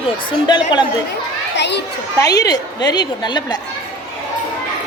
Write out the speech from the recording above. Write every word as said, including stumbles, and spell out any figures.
Good. சுண்டல் குழம்பு. தயிர். தயிர். வெரி குட், நல்ல பிள்ளை.